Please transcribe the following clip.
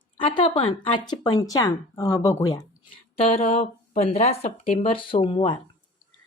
आता आपण आजचे पंचांग बघूया. तर 15 सप्टेंबर सोमवार.